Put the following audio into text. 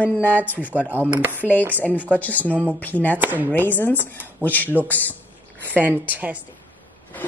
Nuts, we've got almond flakes, and we've got just normal peanuts and raisins, which looks fantastic.